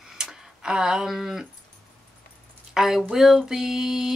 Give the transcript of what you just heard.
I will be